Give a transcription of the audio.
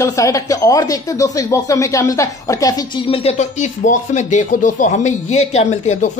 चलो साइड रखते हैं और देखते हैं दोस्तों इस बॉक्स में हमें क्या मिलता है और कैसी चीज मिलती है। तो इस बॉक्स में देखो दोस्तों हमें ये क्या मिलती है दोस्तों।